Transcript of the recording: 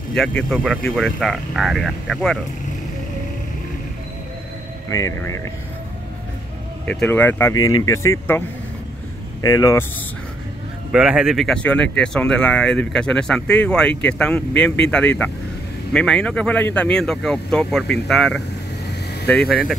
Ya que estoy por aquí, por esta área, ¿de acuerdo? Mire, mire. Este lugar está bien limpiecito. Veo las edificaciones que son de las edificaciones antiguas y que están bien pintaditas. Me imagino que fue el ayuntamiento que optó por pintar de diferentes